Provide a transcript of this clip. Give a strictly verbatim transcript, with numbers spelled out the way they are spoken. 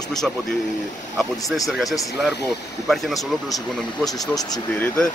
Πίσω από, τη, από τις θέσεις εργασίας της Λάρκο υπάρχει ένας ολόκληρος οικονομικός ιστός που συντηρείται.